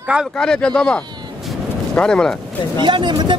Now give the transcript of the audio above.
ကားနဲ့ ပြန်သွားမှာ။ ကားနဲ့မလား။ ဒီကနေ မတက်